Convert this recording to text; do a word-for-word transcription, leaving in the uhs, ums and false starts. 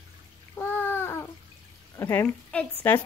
Whoa. Okay. It's That's